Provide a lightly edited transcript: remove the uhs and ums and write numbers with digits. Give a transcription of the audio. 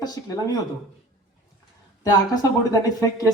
शिकलेला मी होतो. त्या आकाशापोटी त्यांनी फेक केस.